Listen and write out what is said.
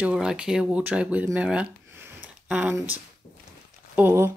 door IKEA wardrobe with a mirror, and or